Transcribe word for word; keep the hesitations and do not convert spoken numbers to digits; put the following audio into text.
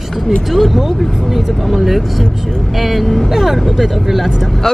Tot nu toe. Hopelijk vonden jullie het ook allemaal leuk te zijn. En wij houden een update over de laatste dag.